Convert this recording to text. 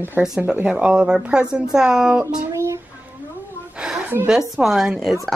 In person, but we have all of our presents out. This one is